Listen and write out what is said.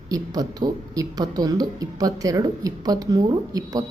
20, 21, 22, 23, 20.